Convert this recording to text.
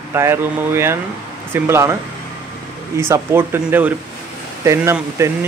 Tyre remove ചെയ്യാൻ സിമ്പിളാണ്. ഈ സപ്പോർട്ടിന്റെ ഒരു 10